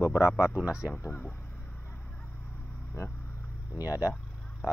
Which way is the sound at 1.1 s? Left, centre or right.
Left.